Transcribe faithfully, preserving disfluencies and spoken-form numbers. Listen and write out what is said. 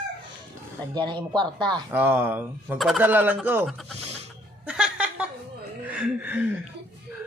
Tadya na imong kwarta. Oh, magpadala lang ko.